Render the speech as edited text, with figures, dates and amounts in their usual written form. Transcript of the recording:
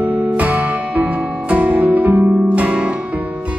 (no speech)